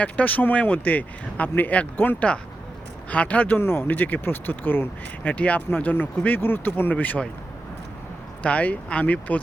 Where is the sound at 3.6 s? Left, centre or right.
Left.